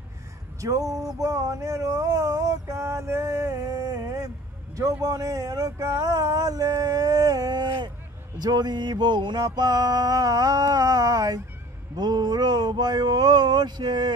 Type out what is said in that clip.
যৌবনের কালে, যৌবনের কালে যদি বউ না পাই বুড়ো বয়সে।